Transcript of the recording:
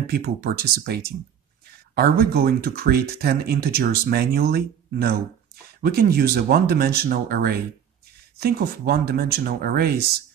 People participating. Are we going to create 10 integers manually? No. We can use a one-dimensional array. Think of one-dimensional arrays.